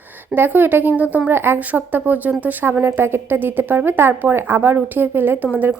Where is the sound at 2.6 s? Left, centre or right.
Right.